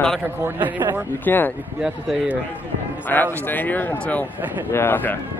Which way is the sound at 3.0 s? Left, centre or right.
Left.